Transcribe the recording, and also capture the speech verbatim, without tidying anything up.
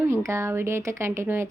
ఇంకా వీడియో అయితే కంటిన్యూ.